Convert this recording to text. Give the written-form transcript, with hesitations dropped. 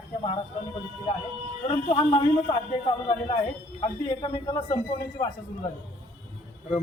अख्ख्या महाराष्ट्राने बघितलेला आहे, परंतु हा नवीनच अध्याय चालू झालेला आहे. अगदी एकामेकाला संपवण्याची भाषा सुरू झाली.